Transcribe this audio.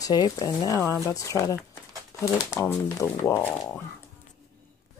Tape, and now I'm about to try to put it on the wall.